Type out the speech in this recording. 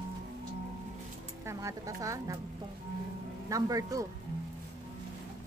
Sa mga tuta sa number 2.